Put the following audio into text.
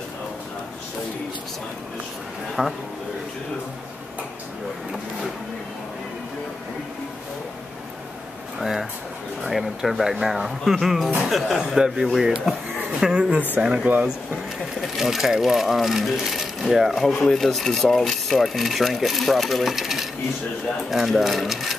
Huh? Oh, yeah, I gotta turn back now. That'd be weird. Santa Claus. Okay, well, yeah, hopefully this dissolves so I can drink it properly. And,